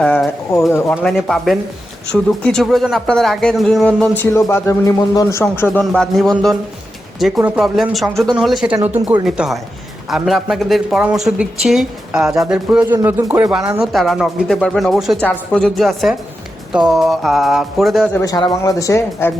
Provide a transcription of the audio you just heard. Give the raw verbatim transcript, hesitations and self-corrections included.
অনলাইনে পাবেন। শুধু কিছু প্রয়োজন আপনাদের আগে নিবন্ধন ছিল বা নিবন্ধন সংশোধন বা নিবন্ধন যে কোনো প্রবলেম সংশোধন হলে সেটা নতুন করে নিতে হয়। আমরা আপনাদের পরামর্শ দিচ্ছি, যাদের প্রয়োজন নতুন করে বানানো তারা নক দিতে পারবেন, অবশ্যই চার্জ প্রযোজ্য আছে। তো করে দেওয়া যাবে সারা বাংলাদেশে এক।